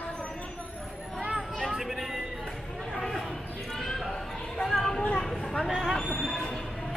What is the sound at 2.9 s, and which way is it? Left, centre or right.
Basketball bounce, centre.